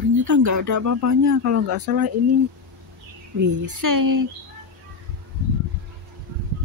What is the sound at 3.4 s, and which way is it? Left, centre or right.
Speech, right.